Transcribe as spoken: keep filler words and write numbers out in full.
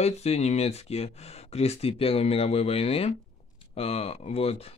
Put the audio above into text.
Немецкие кресты Первой мировой войны. А, вот.